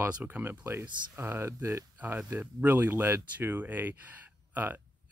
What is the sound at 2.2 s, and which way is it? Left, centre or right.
Speech, right.